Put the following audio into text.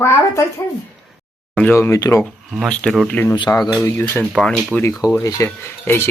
આવે તો થાય ને. આમ જો મિત્રો, મસ્ત રોટલીનું શાક આવી ગયું છે ને પાણીપુરી ખવાય છે. એ.